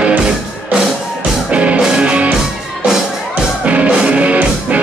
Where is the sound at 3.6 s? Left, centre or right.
Right.